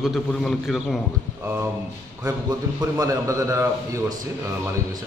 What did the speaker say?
ক্ষতির পরিমাণ কীরকম হবে? ক্ষয়ক্ষতির পরিমাণে আমরা যেটা ইয়ে করছি, মানে।